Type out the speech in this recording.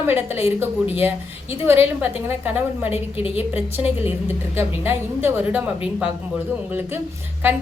இடத்துல இருக்கக்கூடிய இதுவரையிலும் பார்த்தீங்கன்னா கணவன் மனைவிக்கிடையே பிரச்சனைகள் இருந்துட்டு இருக்கு அப்படின்னா இந்த வருடம் அப்படின்னு பார்க்கும்பொழுது உங்களுக்கு.